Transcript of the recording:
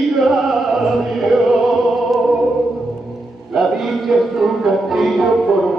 Adiós. La dicha es un castillo por